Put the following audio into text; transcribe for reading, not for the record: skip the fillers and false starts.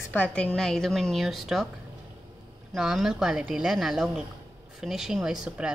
பார்த்தீங்கன்னா இதுவுமே new stock, normal குவாலிட்டியில் நல்லா உங்களுக்கு ஃபினிஷிங் வைஸ் சூப்பராக.